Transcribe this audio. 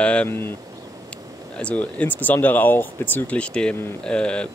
Also insbesondere auch bezüglich dem